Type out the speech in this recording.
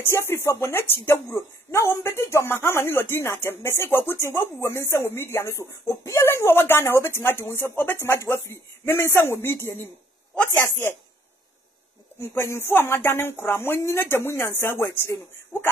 Akyi afiri fa bɔ n'akyi dawuro na wɔn bɛdi John Mahama ne Lordina atɛm. Mɛsɛ Kwaku Ten wawu wɔ me nsɛm wɔ media no so. Obiara ni wɔ Ghana wɔbɛtumi agye wo nsɛm, wɔbɛtumi agye wo afiri me nsɛm wɔ media no mu. Wote aseɛ? Mpanyimfoɔ a moadane nkora, moanyina gya mu nyansa wɔ akyire no. Woka.